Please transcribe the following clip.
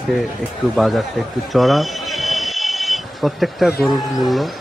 একটু বাজারটা একটু চড়া। প্রত্যেকটা গরুর মূল্য।